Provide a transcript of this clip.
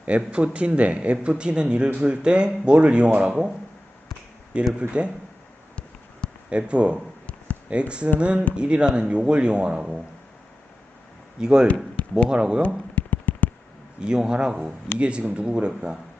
ft인데 ft는 1을 풀 때 뭐를 이용하라고? 얘를 풀 때 f x는 1이라는 요걸 이용하라고. 이걸 뭐 하라고요? 이용하라고. 이게 지금 누구 그래프야?